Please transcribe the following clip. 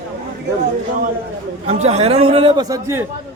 आमच्या हैराण होलेले बसाची.